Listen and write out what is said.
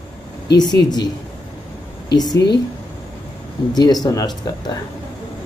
ECG दोस्तों nurse करता है।